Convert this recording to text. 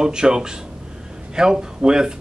Chokes help with